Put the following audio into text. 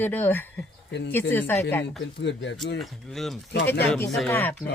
เด้อ เป็น คิดซื้อซอยกัน เป็นพืชแบบอยู่ ลืม ที่ก็จะกินกับลาบแหม